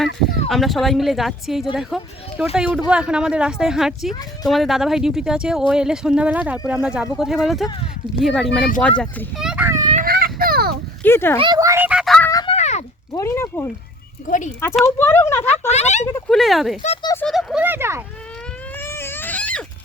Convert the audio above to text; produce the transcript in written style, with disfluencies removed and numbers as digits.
আমরা সবাই মিলে যাচ্ছি। এই যে দেখো টোটাই উঠবো এখন, আমাদের রাস্তায় হাঁটছি। তোমাদের দাদাভাই ডিউটিতে আছে, ও এলে সন্ধ্যাবেলা, তারপরে আমরা যাবো কোথায় বলো তো? বিয়ে বাড়ি, মানে বরযাত্রী। কি এটা? ঘড়ি না ফোন? ঘড়ি। আচ্ছা ও পড়ুক না, থাক, তোর হাত থেকে তো খুলে যাবে। তো শুধু খুলে যায়।